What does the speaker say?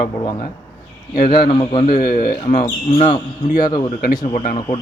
போடுவாங்க. ஏதாவது நமக்கு வந்து நம்ம முன்னா முடியாத ஒரு கண்டிஷன் போட்டாங்கன்னா, கோர்ட்டு.